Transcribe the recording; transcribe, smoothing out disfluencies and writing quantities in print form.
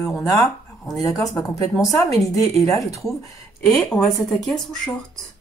On est d'accord, c'est pas complètement ça, mais l'idée est là, je trouve. Et on va s'attaquer à son short.